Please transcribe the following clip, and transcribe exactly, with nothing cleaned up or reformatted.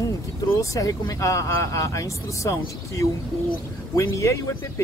Que trouxe a, a, a, a instrução de que o, o, o M E e o E P P.